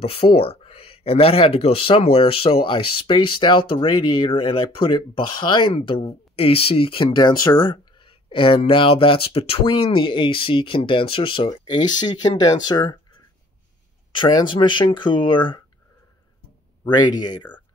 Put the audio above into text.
Before, and that had to go somewhere, so I spaced out the radiator and I put it behind the AC condenser, and now that's between the AC condenser. So AC condenser, transmission cooler, radiator.